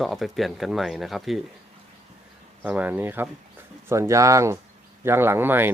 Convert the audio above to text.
ก็เอาไปเปลี่ยนกันใหม่นะครับพี่ ประมาณนี้ครับ ส่วนยางหลังใหม่